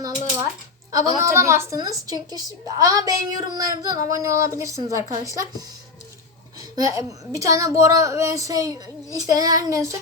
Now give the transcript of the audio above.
Kanalı var. Abone olamazsınız çünkü ama benim yorumlarımdan abone olabilirsiniz arkadaşlar. Ve bir tane Bora vs işte her neyse.